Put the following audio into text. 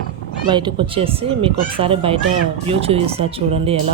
బయటకు వచ్చేసి మీకు ఒకసారి బయట వ్యూ చూపిస్తా చూడండి ఎలా.